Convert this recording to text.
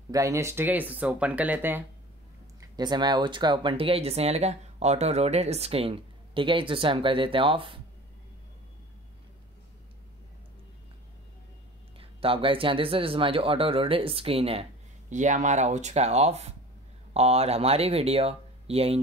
Brightness, ठीक है। इसे ओपन कर लेते हैं। जैसे मैं हो चुका है ओपन, ठीक है। जैसे यहाँ लिखा auto rotate screen, ठीक है, इसे हम कर देते हैं ऑफ। तो आप गाइस यहाँ देख सकते हैं हमारा जो auto rotate screen है ये हमारा हो चुका है ऑफ। और हमारी वीडियो यहीं।